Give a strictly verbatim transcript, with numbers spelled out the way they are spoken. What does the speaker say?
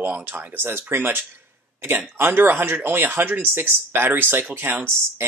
Long time, because that is pretty much, again, under a hundred, only a hundred and six battery cycle counts.